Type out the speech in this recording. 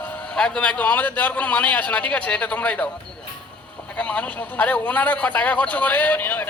একদম একদম, আমাদের দেওয়ার কোনো মানেই আসে না, ঠিক আছে? এটা তোমরাই দাও। একটা মানুষ নতুন। আরে ওনারা টাকা খরচ করে।